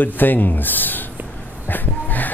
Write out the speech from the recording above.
Things.